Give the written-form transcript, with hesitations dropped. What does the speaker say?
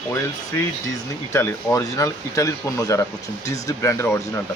Well free Disney ইটালির original, ইটালির পণ্য যারা করছেন, ডিজনি ব্র্যান্ডের অরিজিনালটা।